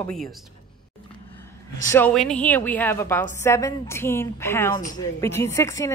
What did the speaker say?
What we used. So in here we have about 17 pounds, between 16